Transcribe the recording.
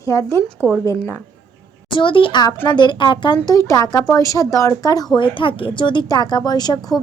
দিন করবেন না। যদি আপনাদের একান্তই টাকা পয়সা দরকার হয়ে থাকে, যদি টাকা পয়সা খুব